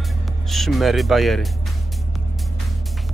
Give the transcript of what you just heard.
Szmery bajery.